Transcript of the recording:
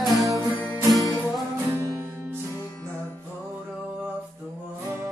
Everyone, take my photo off the wall.